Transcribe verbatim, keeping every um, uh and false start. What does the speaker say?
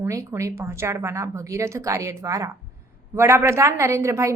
ખૂણે ખૂણે પહોંચાડવાના ભગીરથ કાર્ય દ્વારા વડાપ્રધાન નરેન્દ્રભાઈ.